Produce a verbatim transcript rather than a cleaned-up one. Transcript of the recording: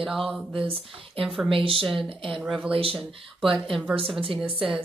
All this information and revelation. But in verse seventeen, it says,